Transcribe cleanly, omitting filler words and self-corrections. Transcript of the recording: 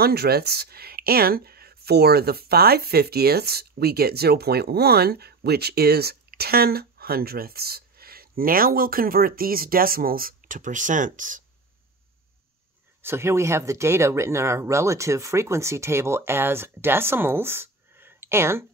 Hundredths, and for the 5 fiftieths, we get 0.1, which is 10 hundredths. Now we'll convert these decimals to percents. So here we have the data written in our relative frequency table as decimals, and